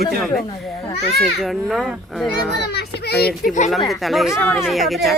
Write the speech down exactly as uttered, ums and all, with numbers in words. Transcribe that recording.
যেতে হবে। তো সেজন্য আমি আর কি বললাম যে তাহলে বোনেই আগে যাক।